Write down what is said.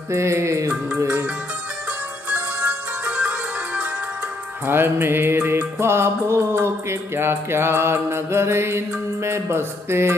हुए। हाय मेरे ख्वाबों के क्या क्या नगर इनमें बसते।